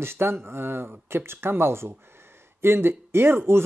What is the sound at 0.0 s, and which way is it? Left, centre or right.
Speech, right.